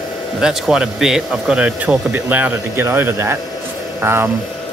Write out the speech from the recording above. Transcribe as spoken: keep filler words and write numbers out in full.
Now that's quite a bit. I've got to talk a bit louder to get over that. Um,